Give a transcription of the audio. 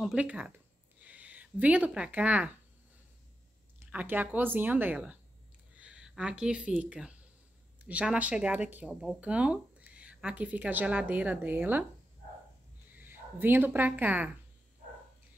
Complicado. Vindo pra cá, aqui é a cozinha dela. Aqui fica, já na chegada aqui, ó, o balcão. Aqui fica a geladeira dela. Vindo pra cá,